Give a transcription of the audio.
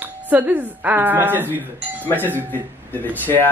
So this is It matches with the chair.